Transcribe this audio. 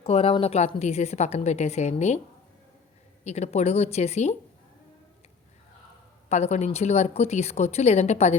కూర ఉన్న క్లాత్ని తీసేసి పక్కన పెట్టేసేయండి. ఇక్కడ పొడుగు వచ్చేసి 11 ఇంచుల వరకు తీసుకోవచ్చు, లేదంటే 10.